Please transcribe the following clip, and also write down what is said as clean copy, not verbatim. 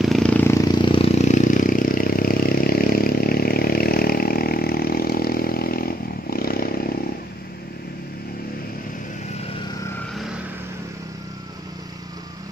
(no speech)